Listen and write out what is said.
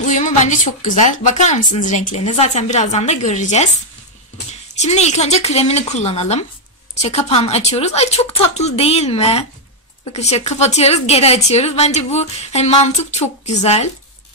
Uyumu bence çok güzel. Bakar mısınız renklerine? Zaten birazdan da göreceğiz. Şimdi ilk önce kremini kullanalım. Şöyle kapağını açıyoruz. Ay çok tatlı değil mi? Bakın şöyle kapatıyoruz, geri açıyoruz. Bence bu hani mantık çok güzel.